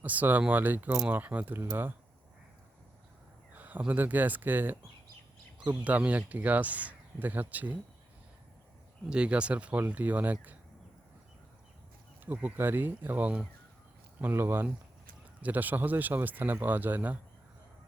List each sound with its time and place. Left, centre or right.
0.0 s speech: centre
3.5 s speech: right
9.0 s speech: centre
12.2 s speech: right